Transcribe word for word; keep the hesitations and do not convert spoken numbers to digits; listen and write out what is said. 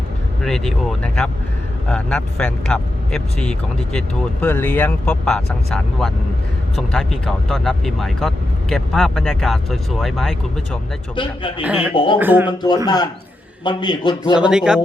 เรดิโอนะครับเอ่อนัดแฟนคลับ FC ของดีเจทูนเพื่อเลี้ยงพบปะสังสรรค์วันส่งท้ายปีเก่าต้อนรับปีใหม่ก็เก็บภาพบรรยากาศสวยๆ มาให้คุณผู้ชมได้ชมกัน ตึ้งกันดีๆบอกว่าโตมันชวนนั่นมันมีคนชวน สวัสดีครับ